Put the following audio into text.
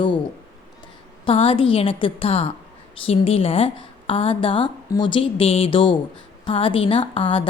பாதி எனக்கு தா. ஹிந்தியில் ஆதா முஜே தேதோ. பாதினா ஆதா.